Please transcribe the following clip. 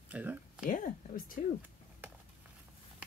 Is it? Yeah, that was 2.